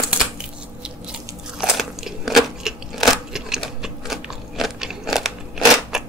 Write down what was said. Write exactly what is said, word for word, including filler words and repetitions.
(no speech)